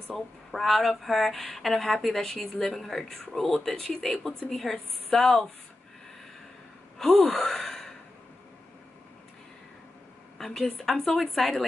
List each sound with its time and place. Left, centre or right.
0.1 s speech: centre
7.0 s gasp: centre
7.2 s gasp: centre
7.5 s a sound: centre
10.3 s speech: centre